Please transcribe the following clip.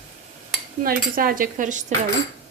Bunları güzelce karıştıralım.